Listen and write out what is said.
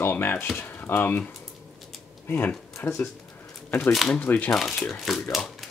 All matched. Man, how does this mentally challenged here? Here we go.